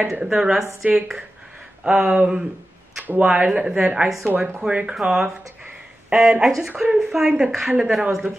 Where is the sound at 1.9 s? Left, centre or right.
Centre.